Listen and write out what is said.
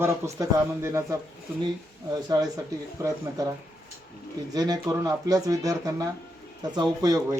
पुस्तकं आणून देण्याचा तुम्ही शाळेसाठी एक प्रयत्न करा की जेणेकरून आपल्याच विद्यार्थ्यांना त्याचा उपयोग होईल.